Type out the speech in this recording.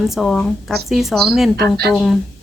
32 กับ 42 เน้นตรงๆ